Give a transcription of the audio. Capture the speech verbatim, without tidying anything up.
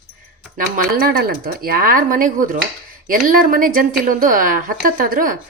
ನಮ್ಮ ಮಲೆನಾಡಲ್ಲಂತೂ ಯಾರ ಮನೆಗೆ ಹೋದರೂ ಎಲ್ಲರ ಮನೆ ಜಂತಿಲೊಂದು ಹತ್ತತ್ತಾದರೂ.